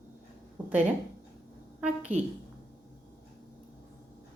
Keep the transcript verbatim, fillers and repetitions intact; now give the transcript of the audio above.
ഉത്തരം അക്കി.